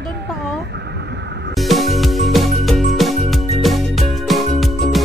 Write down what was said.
Doon pa oh.